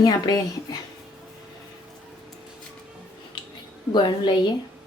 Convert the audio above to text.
અહીંયા આપણે ગળણું લઈએ.